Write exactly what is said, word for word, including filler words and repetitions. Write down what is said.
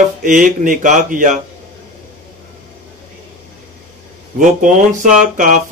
एक निकाह किया। वो कौन सा काफिर?